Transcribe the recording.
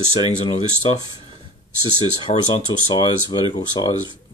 The settings and all this stuff. This just says horizontal size, vertical size,